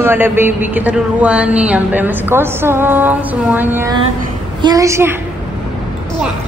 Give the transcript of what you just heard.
Ada baby kita duluan nih, sampai masih kosong semuanya. Ya Les ya? Iya.